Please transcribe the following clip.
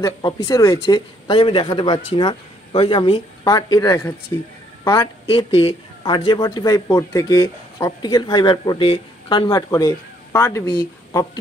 অফিসে রয়েছে, তাই আমি দেখাতে পারছি না, তাই আমি পার্ট এটা দেখাচ্ছি। পার্ট এতে RJ45 port থেকে অপটিক্যাল ফাইবার পোর্টে কনভার্ট করে, পার্ট বি।